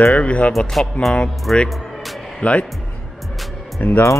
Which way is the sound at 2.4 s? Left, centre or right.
Left.